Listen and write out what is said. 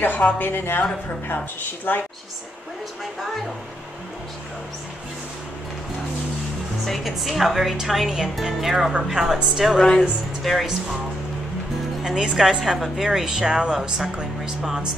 To hop in and out of her pouch as she'd like. She said, "Where's my vial?" There she goes. So you can see how very tiny and narrow her palate still is. It's very small. And these guys have a very shallow suckling response.